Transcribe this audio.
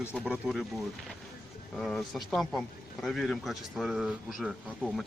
С лаборатории будет со штампом. Проверим качество уже готового.